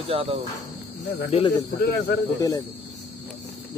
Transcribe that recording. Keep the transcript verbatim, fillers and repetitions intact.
दिलं दिलं फुटेल आहे.